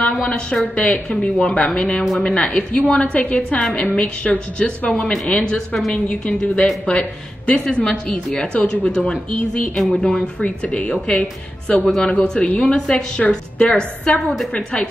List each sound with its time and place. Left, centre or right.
0.0 s speech: left
10.1 s speech: left
12.1 s speech: left
12.7 s speech: centre